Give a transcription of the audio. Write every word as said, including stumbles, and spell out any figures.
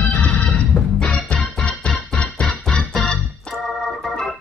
(no speech)